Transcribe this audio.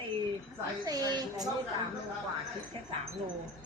สี่ แต่นี่3 โลกว่าคิดแค่3 โล